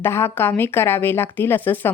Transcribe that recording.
10 कामे करावे लागतील असं.